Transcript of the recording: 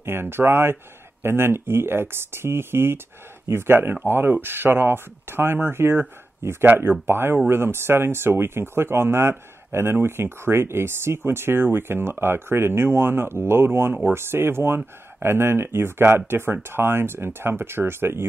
And dry, and then EXT heat. You've got an auto shut off timer here. You've got your biorhythm settings, so we can click on that, and then we can create a sequence here. We can create a new one, load one, or save one. And then you've got different times and temperatures that you